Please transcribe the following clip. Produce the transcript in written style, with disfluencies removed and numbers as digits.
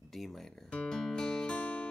D minor.